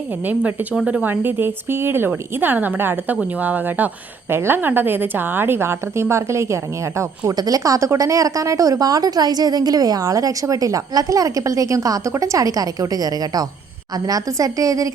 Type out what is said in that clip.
എന്നെയും വെട്ടിച്ചുകൊണ്ടൊരു വണ്ടി ദേ സ്പീഡിലോടി. ഇതാണ് നമ്മുടെ അടുത്ത കുഞ്ഞുവാവ കേട്ടോ. വെള്ളം കണ്ടത് ഏത് ചാടി വാട്ടർ തീം പാർക്കിലേക്ക് ഇറങ്ങി കേട്ടോ. കൂട്ടത്തിൽ കാത്തുക്കുട്ടനെ ഇറക്കാനായിട്ട് ഒരുപാട് ട്രൈ ചെയ്തെങ്കിലും ആളെ രക്ഷപ്പെട്ടില്ല. വെള്ളത്തിൽ ഇറക്കിയപ്പോഴത്തേക്കും കാത്തുക്കുട്ടൻ ചാടി കരക്കോട്ട് കയറി കേട്ടോ. അതിനകത്ത് സെറ്റ് ചെയ്തിരിക്കുന്ന